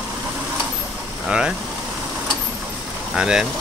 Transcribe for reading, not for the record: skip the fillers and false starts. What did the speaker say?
Alright? And then